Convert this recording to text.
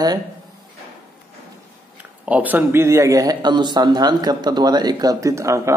है। Option B दिया गया है अनुसंधानकर्ता द्वारा एकत्रित आंकड़ा।